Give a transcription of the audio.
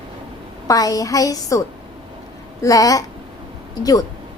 ไปให้สุด และหยุด